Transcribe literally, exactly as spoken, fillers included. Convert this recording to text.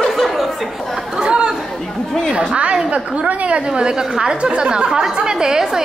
없이 또 사라지고. 이 부평이 맛있. 아, 그러니까 그런 얘기 하지 마. 내가 가르쳤잖아. 가르침에 대해서.